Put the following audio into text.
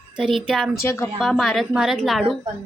तर इथे आमच्या गप्पा मारत मारत लाडू.